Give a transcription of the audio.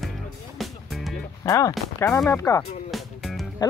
हाँ, क्या नाम है आपका?